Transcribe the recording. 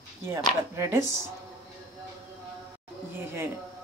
ये आपका रेडिश, ये है।